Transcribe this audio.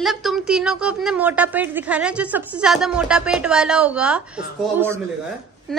मतलब तुम तीनों को अपने मोटा पेट दिखाना है, जो सबसे ज्यादा मोटा पेट वाला होगा उसको अवार्ड मिलेगा है?